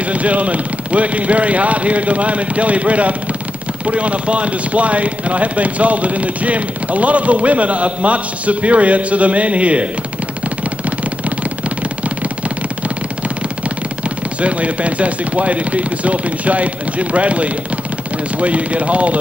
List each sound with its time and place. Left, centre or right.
0.0 s speech: right
14.4 s speech: right